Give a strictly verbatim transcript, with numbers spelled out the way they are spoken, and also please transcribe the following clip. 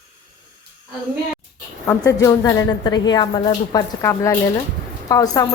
आमचं जेवण झाल्यानंतर हे आम्हाला दुपारचं काम लागलेलं पावसामुळे.